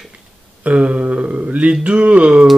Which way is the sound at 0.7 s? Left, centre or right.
Right.